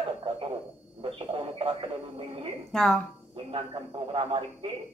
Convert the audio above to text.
በቃ ጥሩ፣ እንደሱ ከሆነ ስራ ስለሌለኝ እኔ የእናንተን ፕሮግራም አድርጌ።